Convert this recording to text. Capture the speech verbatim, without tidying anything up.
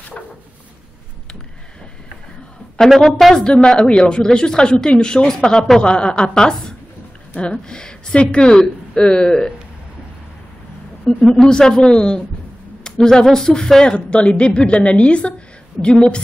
Alors on passe de ma... Oui, alors je voudrais juste rajouter une chose par rapport à, à, à P A S, hein, c'est que euh, nous avons, nous avons souffert dans les débuts de l'analyse du mot